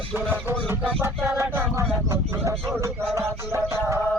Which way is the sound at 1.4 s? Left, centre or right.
Right.